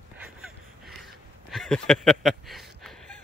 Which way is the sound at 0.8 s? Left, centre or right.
Centre.